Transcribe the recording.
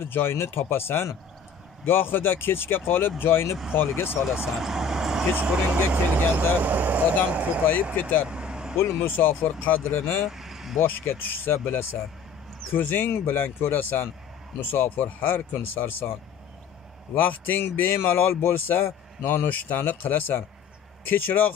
Joyni topasan. Gohida kechga qolib joyni polga solasan. Kechqurunga kelganda odam ko'payib ketar. Ul musofir qadrini boshga tushsa bilasan. Ko'zing bilan ko'rasan, musofir har kun sarson. Vaqting bemalol bo'lsa, nonushtani qilasan. Kechroq.